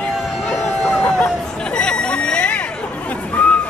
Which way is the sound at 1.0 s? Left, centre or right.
Left.